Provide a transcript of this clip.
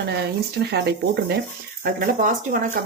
Instant hair dye போட்டிருந்தேன். அதுக்கு நல்ல பாசிட்டிவான.